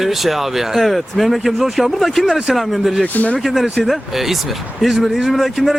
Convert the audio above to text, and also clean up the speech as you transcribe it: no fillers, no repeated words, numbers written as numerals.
Bir şey abi yani. Evet, memleketimize hoş geldin. Buradan kimlere selam göndereceksin? Memleket neresiydi? İzmir. İzmir. İzmir'de kimlere